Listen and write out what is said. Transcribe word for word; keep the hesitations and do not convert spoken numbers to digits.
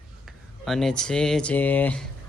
અને છે જે.